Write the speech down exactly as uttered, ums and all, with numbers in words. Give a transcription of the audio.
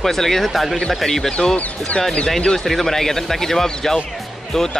ऐसा लगे जैसे ताजमहल कितना करीब है। तो इसका डिज़ाइन जो इस तरीके से बनाया गया था ना, ताकि जब आप जाओ तो।